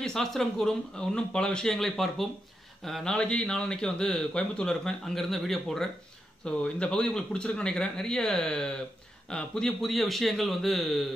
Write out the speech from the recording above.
சாஸ்திரம் கூறும் இன்னும் பல விஷயங்களை பார்ப்போம். நாளைக்கு நாளன்னைக்கு வந்து கோயம்புத்தூரில் இருப்பேன், அங்கேருந்து வீடியோ போடுறேன். ஸோ இந்த பகுதி உங்களுக்கு பிடிச்சிருக்குன்னு நினைக்கிறேன். நிறைய புதிய புதிய விஷயங்கள் வந்து.